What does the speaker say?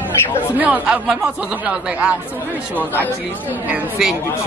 So me, my mouth was open. I was like, ah, so maybe she was actually saying the truth.